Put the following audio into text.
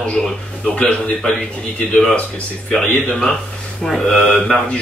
Dangereux. Donc là, j'en ai pas l'utilité demain parce que c'est férié demain. Ouais. Mardi,